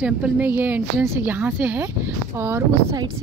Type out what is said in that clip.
Temple में ये entrance यहाँ से है और उस साइड से।